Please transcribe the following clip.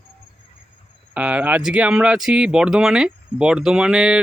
আর আজকে আমরা আছি বর্ধমানে। বর্ধমানের।